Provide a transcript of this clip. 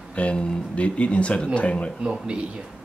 And they eat inside the tank, right? No, they eat here.